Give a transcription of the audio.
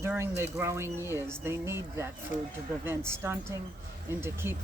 During their growing years, they need that food to prevent stunting and to keep